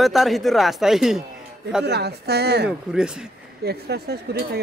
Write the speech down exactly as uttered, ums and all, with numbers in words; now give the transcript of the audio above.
তাৰ সেইটো ৰাস্তাই। এইটো ৰাস্তাই। ঘূৰি আছে। এক্সাৰচাইজ কৰি থাকে।